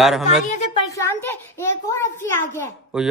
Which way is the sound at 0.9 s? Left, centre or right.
Centre.